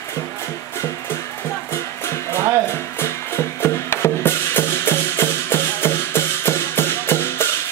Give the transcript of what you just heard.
来。